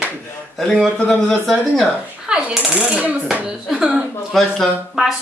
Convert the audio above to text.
Elini ortadan uzatsaydın ya. Hayır, elim ısırır. Başla. Baş.